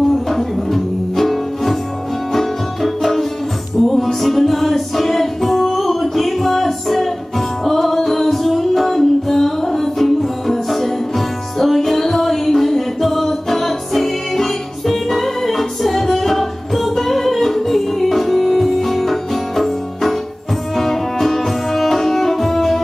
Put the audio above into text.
Που ξυπνάς και που κοιμάσαι, όλα ζουν αν τα θυμάσαι. Στο γυαλό είναι το ταξίδι, στην έξεδρα το παιχνίδι.